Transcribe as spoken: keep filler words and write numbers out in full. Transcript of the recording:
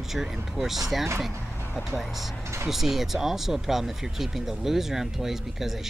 And poor staffing a place. You see, it's also a problem if you're keeping the loser employees because they